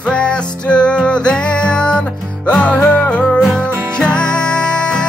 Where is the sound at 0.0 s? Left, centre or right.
Centre.